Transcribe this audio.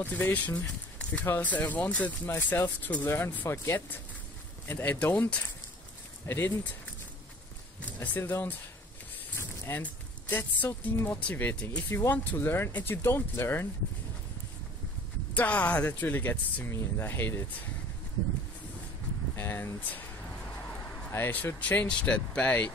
Motivation, because I wanted myself to learn forget, and I don't, I didn't, I still don't, and that's so demotivating. If you want to learn and you don't learn, that really gets to me and I hate it. And I should change that by